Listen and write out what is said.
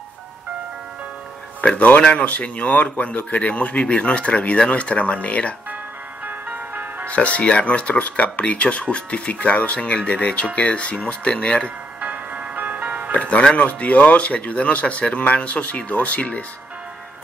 Perdónanos, Señor, cuando queremos vivir nuestra vida a nuestra manera, saciar nuestros caprichos justificados en el derecho que decimos tener. Perdónanos, Dios, y ayúdanos a ser mansos y dóciles.